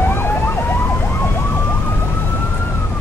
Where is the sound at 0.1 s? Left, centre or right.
Left.